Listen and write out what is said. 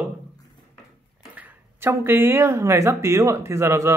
Trong cái ngày Giáp Tý đúng không ạ, thì giờ là giờ.